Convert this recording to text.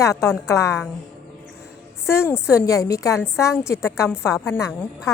ยาตอนกลาง ซึ่งส่วนใหญ่มีการสร้างจิตรกรรมฝาผนัง